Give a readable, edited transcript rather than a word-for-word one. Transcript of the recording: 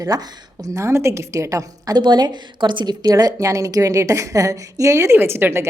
ഒന്നാമത്തെ ഗിഫ്റ്റ് കേട്ടോ. അതുപോലെ കുറച്ച് ഗിഫ്റ്റുകൾ ഞാൻ എനിക്ക് വേണ്ടിയിട്ട് എഴുതി വെച്ചിട്ടുണ്ട്.